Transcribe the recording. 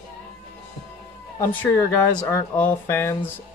I'm sure your guys aren't all fans